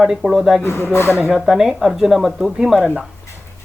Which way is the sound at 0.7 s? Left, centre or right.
Left.